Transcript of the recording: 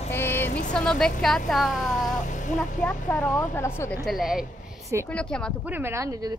E mi sono beccata una chiazza rosa, la sua, ho detto è lei. Sì. E quindi ho chiamato pure Melania e gli ho detto: